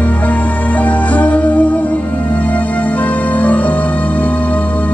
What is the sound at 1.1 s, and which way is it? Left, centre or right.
Music, left.